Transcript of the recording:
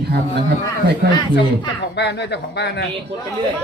ทำนะครับ ค่อยๆเท เจ้าของบ้านด้วยเจ้าของบ้านนะ คนไปเรื่อย